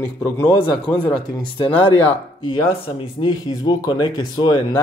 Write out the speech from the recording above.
Prognoza, konzervativnih scenarija i ja sam iz njih izvukao neke svoje.